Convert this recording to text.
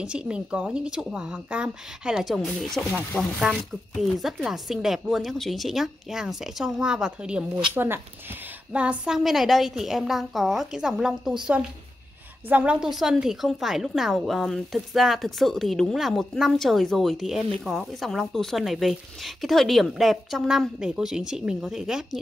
Anh chị mình có những cái trụ hỏa hoàng cam hay là trồng những cái chậu hỏa hoàng cam cực kỳ rất là xinh đẹp luôn nhé cô chú anh chị nhé. Cái hàng sẽ cho hoa vào thời điểm mùa xuân ạ. Và sang bên này đây thì em đang có cái dòng long tu xuân. Dòng long tu xuân thì không phải lúc nào, thực sự thì đúng là một năm trời rồi thì em mới có cái dòng long tu xuân này về. Cái thời điểm đẹp trong năm để cô chú anh chị mình có thể ghép những.